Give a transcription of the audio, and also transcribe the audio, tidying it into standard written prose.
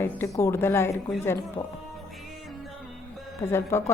Rate കൂടുതലായിരിക്കും ചിലപ്പോൾ. അപ്പോൾ ചിലപ്പോൾ.